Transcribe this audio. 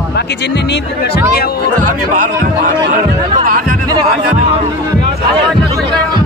बाकी जिनने नहीं दर्शन किया वो अभी बाहर।